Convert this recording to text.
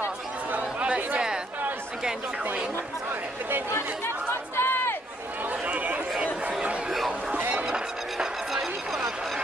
But yeah, again, disappointing.